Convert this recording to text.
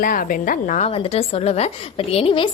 அப்படின்னு தான் நான் வந்துட்டு சொல்லுவேன். But anyways.